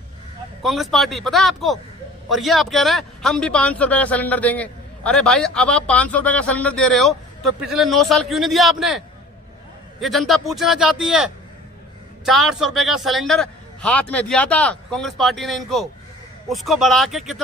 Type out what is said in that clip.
Congress party, पता है आपको? और ये आप कह रहे हैं हम भी 500 रुपए का सिलेंडर देंगे। अरे भाई, अब आप 500 रुपए का सिलेंडर दे रहे हो तो पिछले 9 साल क्यों नहीं दिया आपने? ये जनता पूछना चाहती है। 400 रुपए का सिलेंडर हाथ में दिया था कांग्रेस पार्टी ने इनको, उसको बढ़ा के कितना।